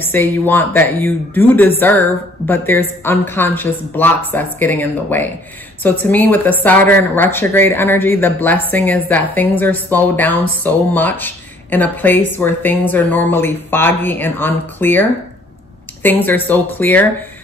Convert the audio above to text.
Say you want that you do deserve, but there's unconscious blocks that's getting in the way. So to me, with the Saturn retrograde energy, the blessing is that things are slowed down so much in a place where things are normally foggy and unclear. Things are so clear.